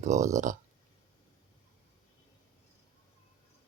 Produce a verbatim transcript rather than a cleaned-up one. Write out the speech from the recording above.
बाबा जरा.